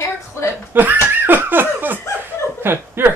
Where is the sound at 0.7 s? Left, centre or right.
Right.